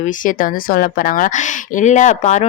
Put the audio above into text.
விஷயத்த வந்து சொல்ல போகிறாங்களா, இல்லை பாரு.